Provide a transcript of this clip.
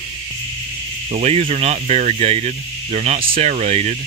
The leaves are not variegated, they're not serrated.